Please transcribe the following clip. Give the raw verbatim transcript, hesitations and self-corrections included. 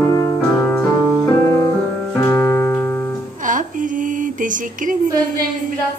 Aferin. Teşekkür ederim. Sözlerimiz biraz